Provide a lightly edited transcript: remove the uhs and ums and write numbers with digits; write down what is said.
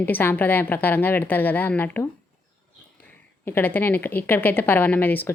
ఇంటి సాంప్రదాయం ప్రకారంగా పెడతారు కదా అన్నట్టు ఇక్కడైతే నేను ఇక్కడికైతే పరమాన్నమే.